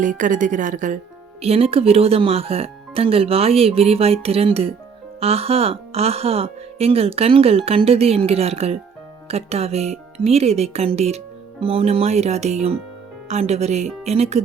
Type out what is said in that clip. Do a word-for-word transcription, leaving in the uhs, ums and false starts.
கருதுகிறார்கள். எனக்கு விரோதமாக தங்கள் வாயை விரிவாய் திறந்து, ஆஹா ஆஹா, எங்கள் கண்கள் கண்டது என்கிறார்கள். கர்த்தாவே, நீர் இதை கண்டீர், மௌனமாயிராதேயும். ஆண்டவரே, எனக்கு.